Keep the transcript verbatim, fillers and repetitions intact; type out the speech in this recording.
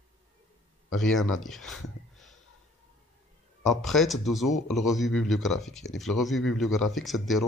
Rien à dire. Après تدوزو ال revue bibliographique، يعني في ال revue bibliographique تديروا.